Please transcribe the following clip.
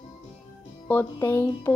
O tempo.